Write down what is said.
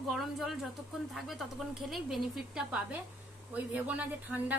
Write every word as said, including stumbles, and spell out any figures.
গরম জল যতক্ষণ থাকবে ততক্ষণ খেলেই বেনিফিটটা পাবে। ওই ভেবো না যে ঠান্ডা।